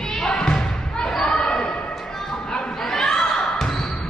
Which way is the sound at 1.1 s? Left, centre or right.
Centre.